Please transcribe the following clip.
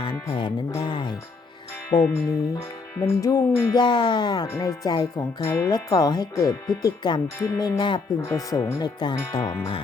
านแผลนั้นได้ ปมนี้มันยุ่งยากในใจของเขาและก่อให้เกิดพฤติกรรมที่ไม่น่าพึงประสงค์ในกาลต่อมา